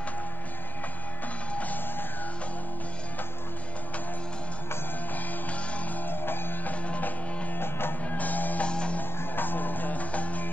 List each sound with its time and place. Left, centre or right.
1.5 s music: left
5.1 s music: left
6.0 s music: left
6.7 s music: left
7.5 s music: left
8.0 s music: left
8.6 s music: left
9.2 s music: left